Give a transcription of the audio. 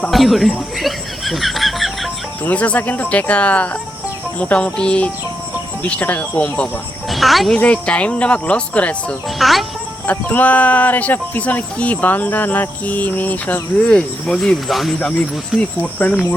তুমি চাচা কিন্তু টাকা মোটামুটি 20টা টাকা কম পাবা। তুমি যে টাইমটা আমাকে লস করাইছো, আর তোমার এসব পিছনে কি বান্দা না কি মেয়ে সব। বলছি দামি দামি বলছি কোট প্যান্ট।